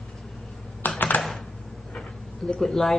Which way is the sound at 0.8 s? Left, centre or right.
Left.